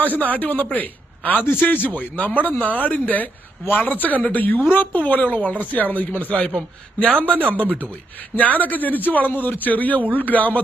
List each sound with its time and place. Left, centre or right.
0.0 s a man's voice: left
7.3 s speech: right
8.4 s a man's voice: left